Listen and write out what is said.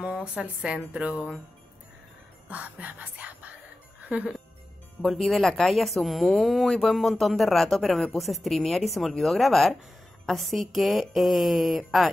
Vamos al centro. Ah, me da demasiada paja. Volví de la calle hace un muy buen montón de rato, pero me puse a streamear y se me olvidó grabar. Así que,